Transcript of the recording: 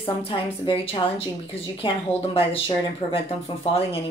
Sometimes very challenging because you can't hold them by the shirt and prevent them from falling anymore.